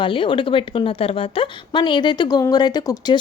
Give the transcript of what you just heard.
ఉడకబెట్టుకున్న తర్వాత మనం ఏదైతే గోంగూర అయితే కుక్